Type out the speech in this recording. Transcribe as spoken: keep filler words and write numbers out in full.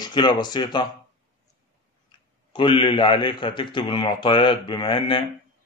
مشكلة بسيطة، كل اللي عليك هتكتب المعطيات بما أن.